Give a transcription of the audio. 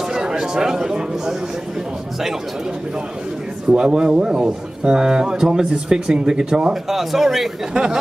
Säg något. Well, well, well. Thomas is fixing the guitar. Ah, sorry!